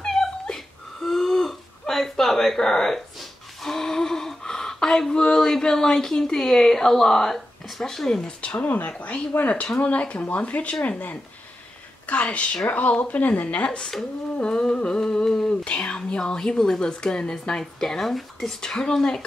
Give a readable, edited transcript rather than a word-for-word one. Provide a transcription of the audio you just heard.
Family. My stomach hurts. I've really been liking TA a lot. Especially in his turtleneck. Why he wearing a turtleneck in one picture and then got his shirt all open in the nets? Ooh. Damn, y'all, he really looks good in this nice denim. This turtleneck.